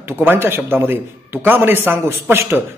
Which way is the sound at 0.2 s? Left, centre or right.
Right.